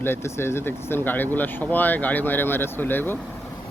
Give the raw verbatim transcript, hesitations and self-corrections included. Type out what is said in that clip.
লাইতেছে। এই যে দেখতেছেন গাড়িগুলা, সবাই গাড়ি মারে মারে চলে আইব।